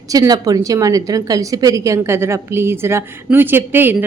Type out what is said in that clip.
చిన్నప్పటి నుంచి మన ఇద్దరం కలిసి పెరిగాం కదరా, ప్లీజ్ రా, నువ్వు చెప్తే.